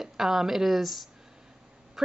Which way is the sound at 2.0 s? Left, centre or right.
Centre.